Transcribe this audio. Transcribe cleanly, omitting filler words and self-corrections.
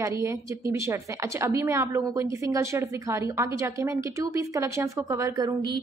प्यारी है जितनी भी शर्ट्स हैं। अच्छा, अभी मैं आप लोगों को इनकी सिंगल शर्ट्स दिखा रही हूँ, आगे जाके मैं इनके 2 पीस कलेक्शंस को कवर करूँगी।